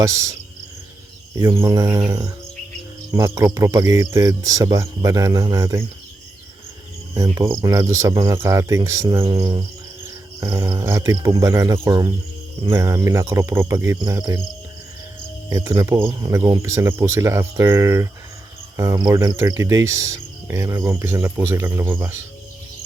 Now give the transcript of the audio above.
Yung mga macro-propagated saba banana natin. Ayan po, mula doon sa mga cuttings ng ating pong banana corm na minacro-propagate natin. Ito na po, oh, nag-uumpisa na po sila after more than 30 days. Ayan, nag-uumpisa na po silang lumabas.